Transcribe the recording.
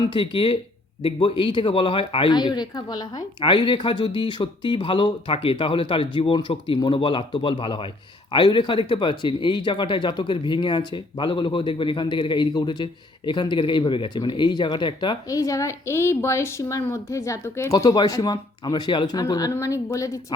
থেকে দেখব এইটাকে বলা হয় আয়ুরেখা। আয়ুরেখা বলা হয়। আয়ুরেখা যদি সত্যিই ভালো থাকে তাহলে তার জীবন শক্তি, মনোবল, আত্মবল ভালো হয়। আয়ুরেখা দেখতে পাচ্ছেন এই জায়গাটায় জাতকের ভেঙে আছে, ভালো করে লক্ষ্য করে দেখবেন, এখান থেকে রেখা এইদিকে উঠেছে, এখান থেকে রেখা এইভাবে গেছে, মানে এই জায়গাটা একটা এই জায়গায় এই বয়স সীমার মধ্যে জাতকের কত বয়স সীমা আমরা সেই আলোচনা করবো, আনুমানিক বলে দিচ্ছি।